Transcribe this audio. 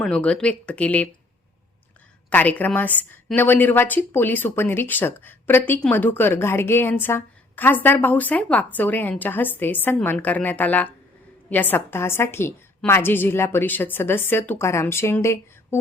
मनोगत व्यक्त केले. कार्यक्रमास नवनिर्वाचित पोलीस उपनिरीक्षक प्रतीक मधुकर घाडगे यांचा खासदार भाऊसाहेब वाकचौरे यांच्या हस्ते सन्मान करण्यात आला. या सप्ताहासाठी माजी जिल्हा परिषद सदस्य तुकाराम शेंडे.